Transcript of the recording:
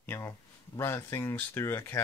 You know, running things through a